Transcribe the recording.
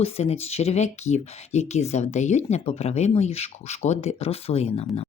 Гусениць, черв'яків, які завдають непоправимої шкоди рослинам.